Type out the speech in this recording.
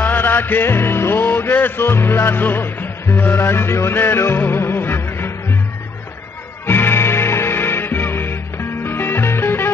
¿Para qué son esos lazos traicioneros?